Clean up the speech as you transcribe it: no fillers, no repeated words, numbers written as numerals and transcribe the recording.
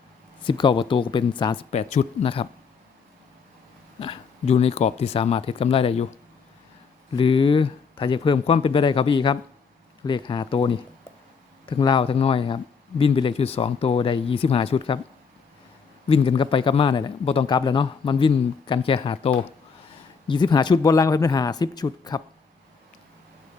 19 ประตูก็เป็น 38 ชุดนะครับ อยู่ในกรอบที่สามารถเฮ็ดกำไรได้อยู่ หรือถ้าอยากเพิ่มความเป็นไปได้ครับพี่ครับ เลข5ตัวนี่ ทั้งลาวทั้งน้อยครับ วิ่นเป็นเลขชุด2ตัวได้25ชุดครับ วิ่นกันกลับไปกลับมานั่นแหละบ่ต้องกลับแล้วเนาะมันวิ่นกันแค่5ตัว25ชุดบนล่างเป็น50ชุดครับ